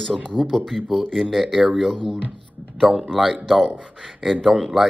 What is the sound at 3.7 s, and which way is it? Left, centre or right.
Speech, right.